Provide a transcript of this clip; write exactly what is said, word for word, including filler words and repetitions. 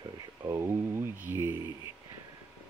Oh yeah.